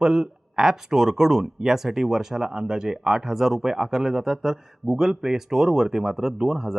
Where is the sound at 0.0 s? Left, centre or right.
Centre.